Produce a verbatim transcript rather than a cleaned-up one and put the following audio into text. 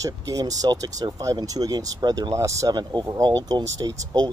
Game. Celtics are five and two against spread their last seven overall. Golden State's oh.